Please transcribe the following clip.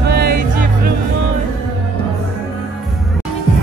Băi, ce frumos!